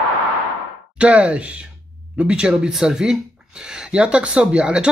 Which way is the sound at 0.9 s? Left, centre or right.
Right.